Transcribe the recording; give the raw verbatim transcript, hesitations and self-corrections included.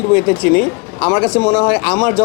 ওয়েতে চিনি। আমার কাছে মনে হয় আমার।